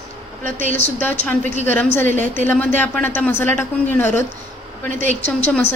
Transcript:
आपलं तेलसुद्धा छानपैकी गरम झालेलं आहे. तेलामध्ये आपण आता मसाला टाकून घेणार आहोत. आपण इथे 1 चमचा मसाला.